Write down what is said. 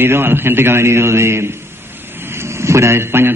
A la gente que ha venido de fuera de España.